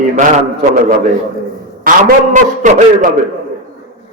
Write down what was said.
ঈমান চলে যাবে, আমল নষ্ট হয়ে যাবে।